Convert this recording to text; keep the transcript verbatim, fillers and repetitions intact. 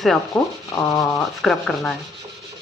से आपको स्क्रब करना है।